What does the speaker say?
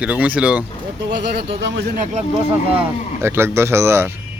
কিরকম ছিল? কত বাজারে তো দাম হয়েছে 1,10,000। 1,10,000।